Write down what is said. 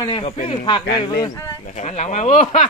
ก็เป็นการเล่นนะครับ หันหลังมาโอ้